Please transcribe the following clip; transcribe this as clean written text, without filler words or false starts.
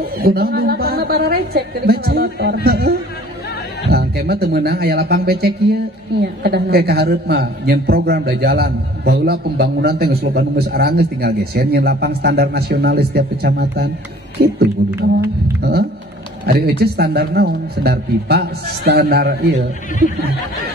Kunaon lumpat? Lapangna bararecek jadi Becek. Motor. Heeh. Nah, engke mah teu meunang aya lapang becek ieu. Iya, kedah. Kayak kahareup mah nyeun program da jalan. Baheula pembangunan teh geus loba nu geus arangeus, tinggal geser nyeun lapang standar nasional di setiap kecamatan. Kitu kudu mah. Heeh. Ari ece standar naon? Standar pipa, standar ieu.